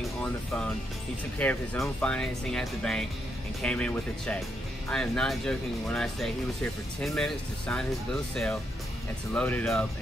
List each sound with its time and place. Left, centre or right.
1.4 s speech: centre